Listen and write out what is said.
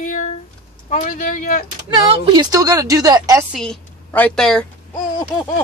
Here. Are we there yet? No, you still got to do that Essie right there.